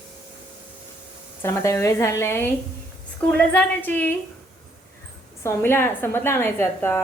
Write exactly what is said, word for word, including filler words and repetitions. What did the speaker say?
चला, मग आता वेळ झाला आहे स्कूलला जाण्याची. स्वामीला समजला आणायचं आता.